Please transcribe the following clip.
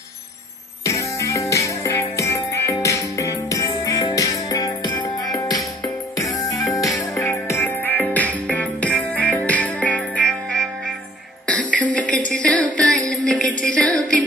आँख में गजरा, बाल में गजरा।